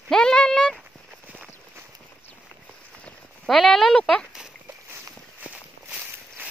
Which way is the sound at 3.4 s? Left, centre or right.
Centre.